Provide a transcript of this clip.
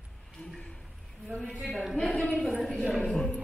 नहीं, जमीन पर।